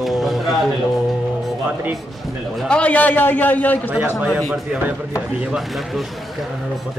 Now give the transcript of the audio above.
Que tuvo Patrick. Hola. ¡Ay, ay, ay, ay, ay! ¿Qué está pasando aquí? Vaya partida, vaya partida. Que lleva las dos que ha ganado Patrick.